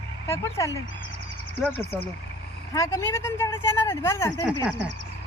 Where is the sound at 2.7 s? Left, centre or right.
Centre.